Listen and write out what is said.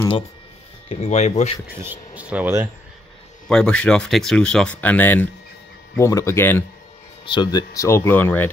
Up, get my wire brush, which is still over there. Wire brush it off, takes the loose off, and then warm it up again so that it's all glowing red.